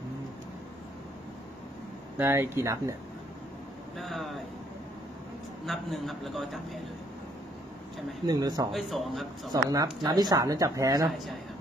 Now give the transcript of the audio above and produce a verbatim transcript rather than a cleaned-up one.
ได้กี่นับเนี่ย ได้นับหนึ่งครับ แล้วก็จับแพ้เลย ใช่ไหม หนึ่งหรือสอง เอ้ยสองครับ สองนับ นับที่สามแล้วจับแพ้เนาะ ใช่ใช่ครับ